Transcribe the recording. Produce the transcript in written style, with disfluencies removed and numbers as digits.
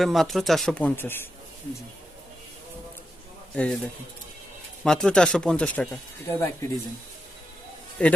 মাত্র 450। এই যে দেখেন, মাত্র 450 টাকা। এটা হবে একটা ডিজাইন। এটা।